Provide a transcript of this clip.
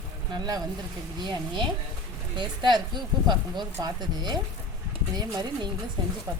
நல்லா வந்திருக்கு பிரியாணி, டேஸ்ட்டாக இருக்குது. உப்பு பார்க்கும்போது பார்த்தது. இதே மாதிரி நீங்களும் செஞ்சு பார்த்து.